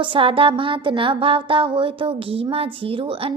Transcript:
સાદા ભાત ન ભાવતા હોય તો ઘીમાં જીરું અને